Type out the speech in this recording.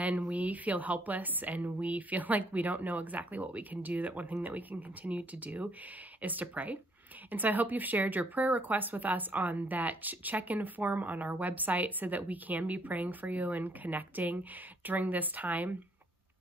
And we feel helpless and we feel like we don't know exactly what we can do, that one thing that we can continue to do is to pray. And so I hope you've shared your prayer request with us on that check-in form on our website so that we can be praying for you and connecting during this time.